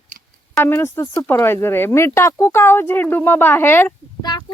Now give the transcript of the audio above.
आम्ही नुसतं सुपरवायझर आहे. मी टाकू का हो झेंडू मग बाहेर? टाकू.